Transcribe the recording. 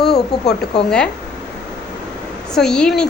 உப்பு போட்டுக்கோங்க. So evening.